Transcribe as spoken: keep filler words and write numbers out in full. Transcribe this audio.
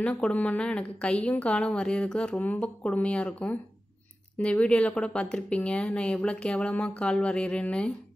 என்ன கொடுமைன்னா எனக்கு கையும் காலும் வரைகிறதுக்கு தான் ரொம்ப கொடுமையாக இருக்கும். இந்த வீடியோவில் கூட பார்த்துருப்பீங்க நான் எவ்வளோ கேவலமாக கால் வரைகிறேன்னு.